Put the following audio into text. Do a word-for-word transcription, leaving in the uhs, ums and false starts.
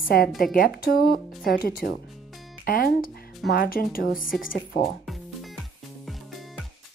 Set the gap to thirty-two and margin to sixty-four.